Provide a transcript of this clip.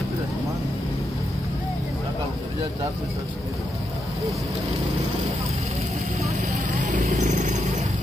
Tidak semangat. Saya kalau kerja capek saya sendiri.